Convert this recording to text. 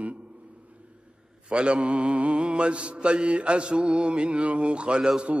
فلما استيئسوا منه خلصوا.